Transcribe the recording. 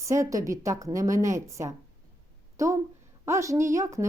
Все тобі так не минеться. Том аж ніяк не